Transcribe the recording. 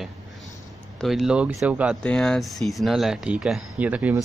तो लोग इसे उगाते हैं, सीजनल है, ठीक है। ये तकरीबन।